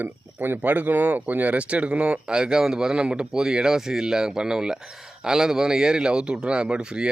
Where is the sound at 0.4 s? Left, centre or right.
Right.